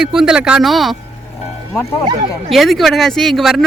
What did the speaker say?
கூந்தலை காணோம். எதுக்கு வடகாசி இங்க வரணும்?